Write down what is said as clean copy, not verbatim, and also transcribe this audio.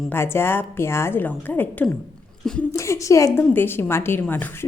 ভাজা, পেঁয়াজ, লঙ্কা আর একটু নুন। সে একদম দেশি মাটির মানুষ।